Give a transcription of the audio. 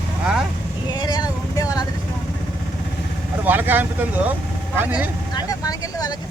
ఆ? ఈ ఏరియాలో ఉండే వాళ్ళ అదృష్టం. అది వాళ్ళకే అనిపిస్తుందో కానీ. అంటే మనకెళ్ళి వాళ్ళకి.